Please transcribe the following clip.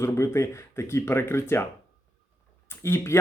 Зробити такі перекриття. І